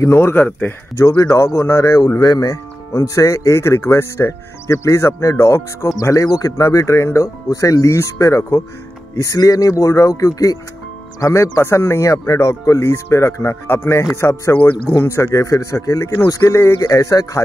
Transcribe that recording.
Ignore करते। जो भी डॉग ओनर है उल्वे में, उनसे एक रिक्वेस्ट है कि प्लीज़ अपने डॉग्स को, भले वो कितना भी ट्रेंड हो, उसे लीश पे रखो। इसलिए नहीं बोल रहा हूँ क्योंकि हमें पसंद नहीं है अपने डॉग को लीश पे रखना, अपने हिसाब से वो घूम सके फिर सके, लेकिन उसके लिए एक ऐसा